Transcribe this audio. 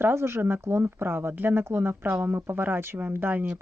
Сразу же наклон вправо. Для наклона вправо мы поворачиваем дальние